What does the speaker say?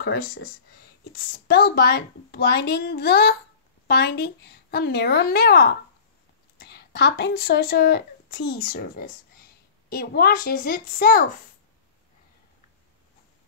Curses. It's spellbinding the mirror mirror. Cup and saucer tea service. It washes itself.